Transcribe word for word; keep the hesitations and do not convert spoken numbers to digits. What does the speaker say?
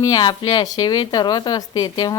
मी आपल्या सेवेत रत असते तेव्हा.